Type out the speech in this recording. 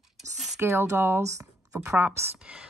scale dolls for props.